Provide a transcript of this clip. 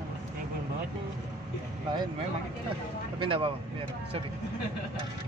Lain memang. Tapi enggak apa-apa, biar. Oke.